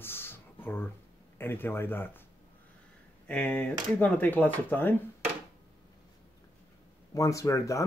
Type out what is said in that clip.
Or anything like that. And it's gonna take lots of time. Once we're done,